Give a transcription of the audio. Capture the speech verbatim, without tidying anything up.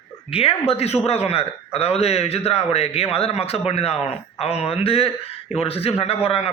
Game பற்றி சூப்பராக சொன்னார். அதாவது விசித்ராவுடைய கேம், அதை நம்ம அக்செப்ட் பண்ணி தான் ஆகணும். அவங்க வந்து ஒரு சிஸ்டம் சண்டை போடுறாங்க.